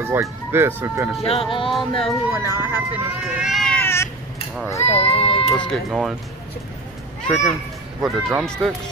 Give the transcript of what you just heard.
Like this and finish it. Y'all all know he will not have finished it. All right, let's get going. Chicken? What, the drumsticks?